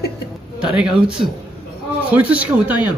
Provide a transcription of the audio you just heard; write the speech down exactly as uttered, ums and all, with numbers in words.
誰が打つ？そいつしか打たんやろ。